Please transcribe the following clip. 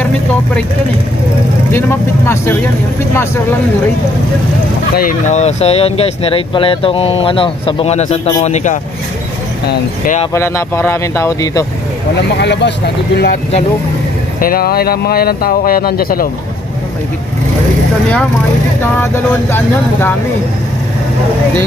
Permit to operate yan eh. Hindi naman pitmaster yan eh. Yung pitmaster lang yung raid. Okay, no, so yun guys, ni-raid pala itong ano, sabungan ng Santa Monica. Ayan. Kaya pala napakaraming tao dito. Walang makalabas, nandun lahat sa loob. Mga ilang tao kaya nandiyan sa loob? Mahigit na niya, mga higit na 200 yan, ang dami. Hindi.